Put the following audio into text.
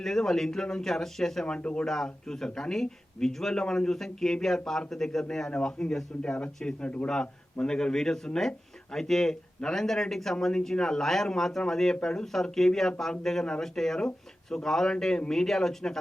లేదు, వాళ్ళ ఇంట్లో నుంచి అరెస్ట్ చేసామంటూ కూడా చూసారు. కానీ విజువల్లో మనం చూసాం కేబీఆర్ పార్క్ దగ్గరనే ఆయన వాకింగ్ చేస్తుంటే అరెస్ట్ చేసినట్టు కూడా మన దగ్గర వీడియోస్ ఉన్నాయి. అయితే నరేందర్ రెడ్డికి సంబంధించిన లాయర్ మాత్రం అదే చెప్పాడు, sir KBR park దగ్గర అరెస్ట్ అయ్యారు, సో కావాలంటే మీడియాలో వచ్చిన